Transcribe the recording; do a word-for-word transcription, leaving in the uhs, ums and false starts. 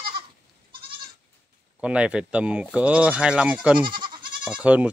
Con này phải tầm cỡ hai mươi lăm cân hoặc hơn một.